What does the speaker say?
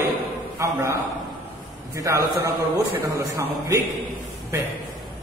আমরা যেটা আলোচনা করব সেটা হলো সামগ্রিক ব্যয়।